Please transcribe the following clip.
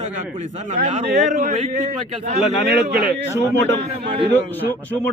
ಹಾಕೊಳ್ಳಿ ಸರ್, ನಾವ್ ಯಾರು ಒಬ್ರು ವೈಯಕ್ತಿಕವಾಗಿ ಕೆಲಸ ಅಲ್ಲ, ನಾನು ಹೇಳೋದ್ ಕೇಳಿ. ಸುಮೋಟೋ ಇದು ಸುಮೋಟೋ.